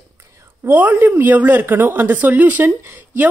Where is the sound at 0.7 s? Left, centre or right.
Right.